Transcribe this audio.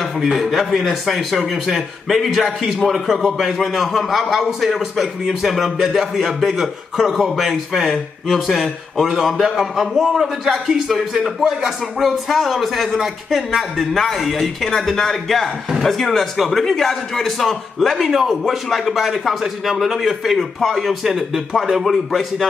Definitely there. Definitely in that same circle, you know what I'm saying? Maybe Jacquees more than Kirko Bangz right now. I will say that respectfully, you know what I'm saying? But I'm definitely a bigger Kirko Bangz fan, you know what I'm saying? I'm warming up to Jacquees though, you know what I'm saying? The boy got some real talent on his hands and I cannot deny it. You cannot deny the guy. Let's get it, let's go. But if you guys enjoyed the song, let me know what you like about it in the comment section down below. Let me know your favorite part, you know what I'm saying? The part that really breaks it down.